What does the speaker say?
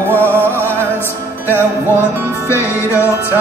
Was that one fatal time.